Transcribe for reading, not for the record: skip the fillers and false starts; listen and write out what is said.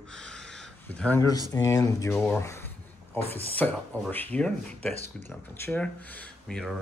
With hangers and your office setup over here, your desk with lamp and chair, mirror.